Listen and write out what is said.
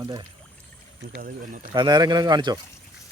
അത് നേരെ ഇങ്ങനെ കാണിച്ചോ.